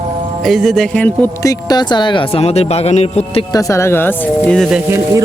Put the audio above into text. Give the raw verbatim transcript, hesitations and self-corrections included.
এই যে দেখেন প্রত্যেকটা চারা গাছ, আমাদের বাগানের প্রত্যেকটা চারা গাছ এই যে দেখেন।